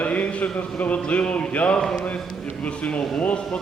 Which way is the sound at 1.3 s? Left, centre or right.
Left.